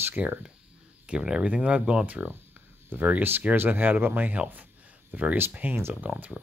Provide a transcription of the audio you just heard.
Scared, given everything that I've gone through, the various scares I've had about my health, the various pains I've gone through.